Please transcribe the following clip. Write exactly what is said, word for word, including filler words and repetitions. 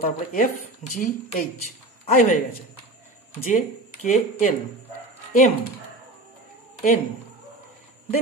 তারপরে F G H I হয়ে গেছে, J K L M N.